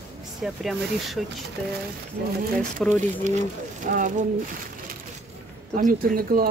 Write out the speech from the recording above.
Вся прямо решетчатая, вся такая с прорезями. А вон Анютины глаза.